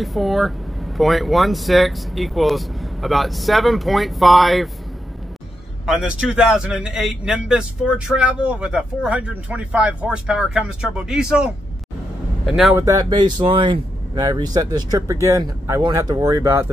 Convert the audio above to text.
4.16 equals about 7.5 on this 2008 Nimbus Foretravel with a 425 horsepower Cummins turbo diesel. And now with that baseline, and I reset this trip again, I won't have to worry about the